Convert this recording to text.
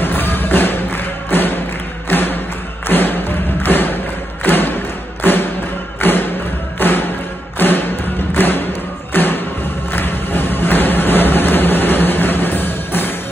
(no speech)